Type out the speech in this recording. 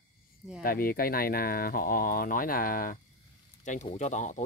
Dạ. Tại vì cây này là họ nói là tranh thủ cho họ tối.